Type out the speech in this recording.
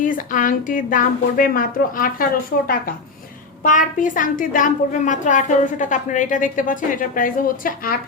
আংটির দাম পড়বে মাত্র 1800 টাকা। পার পিস আংটির দাম পড়বে মাত্র 1800 টাকা। আপনারা এটা দেখতে পাচ্ছেন, এটার প্রাইসও হচ্ছে।